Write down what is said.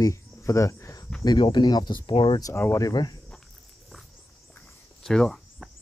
For the maybe opening of the sports or whatever. So.